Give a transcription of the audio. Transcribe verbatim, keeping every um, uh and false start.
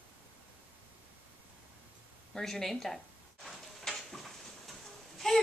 Where's your name tag? Hey.